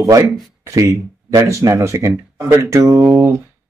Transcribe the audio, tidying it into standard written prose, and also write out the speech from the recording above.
By 3, that is nanosecond. Number 2.